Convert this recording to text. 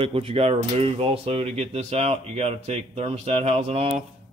What you got to remove also to get this out, you got to take thermostat housing off.